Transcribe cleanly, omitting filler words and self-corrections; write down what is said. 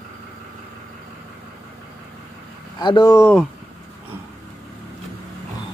Aduh.